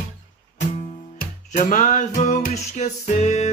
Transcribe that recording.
Jamais vou esquecer.